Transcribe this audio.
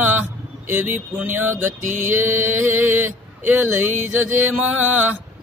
એવી પુણ્ય ગતિએ એ લઈ જજે માં.